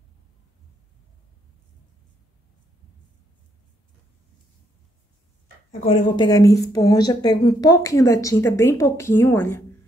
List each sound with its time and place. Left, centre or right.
5.9 s speech: centre